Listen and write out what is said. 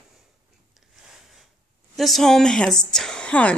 This home has tons.